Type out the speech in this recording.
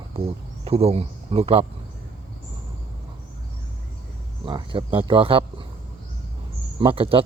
ปู่ธุดงค์ลึกลับ นะ แคปหน้าจอครับ มักกะจัด